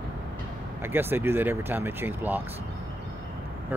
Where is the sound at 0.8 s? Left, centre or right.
Centre.